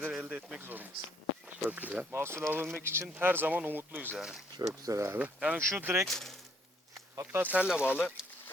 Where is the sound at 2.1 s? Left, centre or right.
Right.